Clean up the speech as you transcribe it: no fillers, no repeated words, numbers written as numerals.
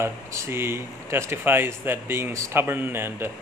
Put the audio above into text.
She testifies that being stubborn and